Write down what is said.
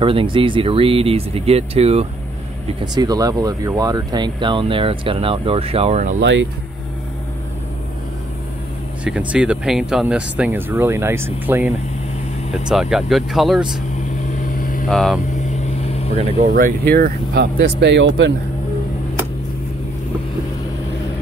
Everything's easy to read, easy to get to. You can see the level of your water tank down there. It's got an outdoor shower and a light. So you can see the paint on this thing is really nice and clean. It's got good colors. We're gonna go right here and pop this bay open.